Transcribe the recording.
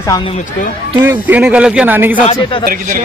सामने मुझको। तूने गलत किया नानी के साथ।